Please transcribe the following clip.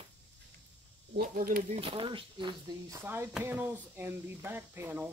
What we're going to do first is the side panels and the back panel.